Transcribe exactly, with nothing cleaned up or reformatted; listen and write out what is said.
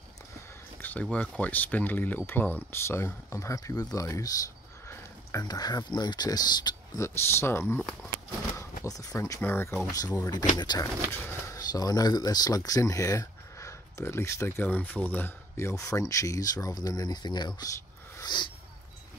because they were quite spindly little plants, so I'm happy with those. And I have noticed that some of the French marigolds have already been attacked. So I know that there's slugs in here, but at least they're going for the, the old Frenchies rather than anything else.